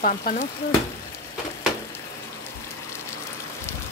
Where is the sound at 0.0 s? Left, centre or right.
Left.